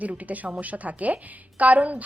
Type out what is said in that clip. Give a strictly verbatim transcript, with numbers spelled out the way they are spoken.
রুটিতে সমস্যা থাকে, কারণ।